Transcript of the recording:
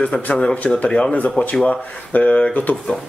Jest napisane w akcie notarialnym, zapłaciła gotówką.